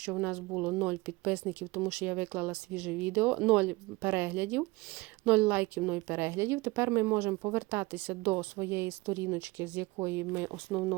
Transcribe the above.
Що в нас було 0 підписників, тому що я виклала свіже відео, 0 переглядів, 0 лайків, 0 переглядів. Тепер ми можемо повертатися до своєї сторіночки, з якої ми основно.